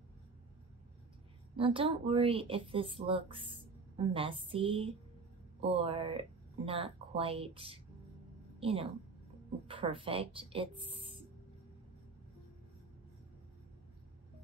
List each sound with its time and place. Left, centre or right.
1.6 s a woman's voice: centre